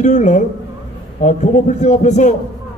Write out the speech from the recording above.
일요일 날 교보 빌딩 앞에서.